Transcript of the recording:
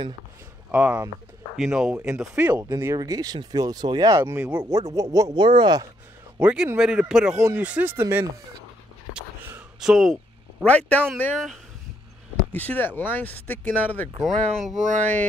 You know, in the field, in the irrigation field. So yeah, I mean, we're getting ready to put a whole new system in. So right down there, you see that line sticking out of the ground right?